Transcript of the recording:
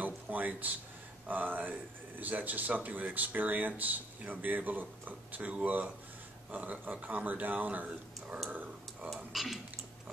No points. Is that just something with experience, you know, be able to calm her down or